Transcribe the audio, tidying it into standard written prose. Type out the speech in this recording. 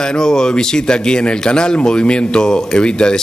De nuevo visita aquí en el canal Movimiento Evita de.